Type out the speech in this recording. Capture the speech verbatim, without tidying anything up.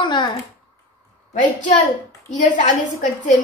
ना। भाई चल इधर से आगे से कच्चे।